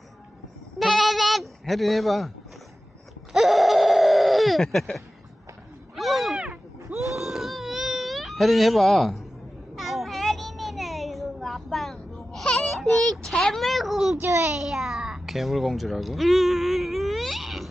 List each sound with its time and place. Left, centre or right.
0.8 s bleat: centre
3.3 s a sound: centre
4.6 s speech: centre
6.0 s cat: centre
7.1 s baby cry: centre
9.7 s a sound: centre
12.7 s a child's voice: centre
14.2 s a child's voice: right
14.5 s speech: centre